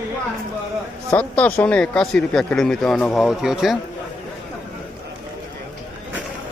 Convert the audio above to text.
1781 રૂપિયા ખેડૂત મિત્રો આનો ભાવ થયો છે.